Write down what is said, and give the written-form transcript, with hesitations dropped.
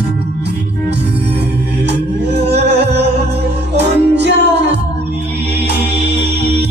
Anjali.